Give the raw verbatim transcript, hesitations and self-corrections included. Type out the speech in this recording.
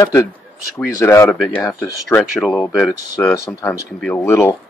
Have to squeeze it out a bit. You have to stretch it a little bit. It's uh, sometimes can be a little